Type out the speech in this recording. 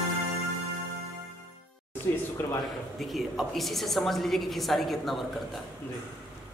इस शुक्रवार को। देखिए, अब इसी से समझ लीजिए कि खेसारी कितना वर्क करता है।